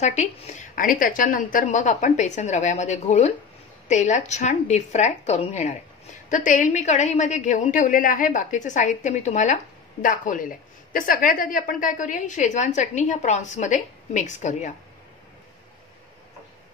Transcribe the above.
साठी आणि त्याच्यानंतर मग आपण बेसन रव्यामध्ये घोळून तेलात छान डीप फ्राय करून घेणार आहे. तर तेल मी कढईमध्ये घेऊन ठेवलेलं आहे, बाकीचं साहित्य मी तुम्हाला दाखवलेलं आहे. तर सगळ्यात आधी आपण काय करूया, ही शेजवान चटणी ह्या प्रॉन्समध्ये मिक्स करूया.